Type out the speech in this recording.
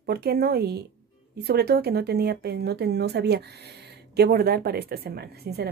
¿Por qué no? Y sobre todo que no sabía qué bordar para esta semana, sinceramente.